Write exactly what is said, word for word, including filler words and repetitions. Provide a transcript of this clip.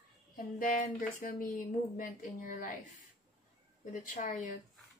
And then there's gonna be movement in your life with the Chariot.